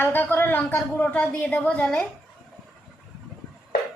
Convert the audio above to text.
হালকা করে লঙ্কার গুঁড়োটা দিয়ে দেবো জলে।